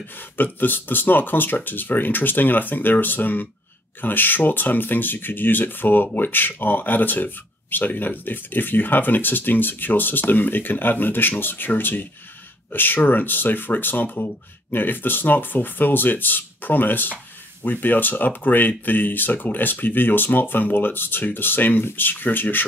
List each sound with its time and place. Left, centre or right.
0.4 s speech: left